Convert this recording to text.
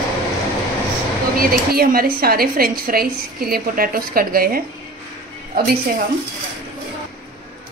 तो अब ये देखिए, हमारे सारे फ्रेंच फ्राइज के लिए पोटैटोस कट गए हैं। अब इसे हम।